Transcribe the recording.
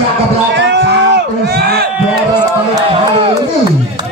Ke belakang satu sambaran kali ini.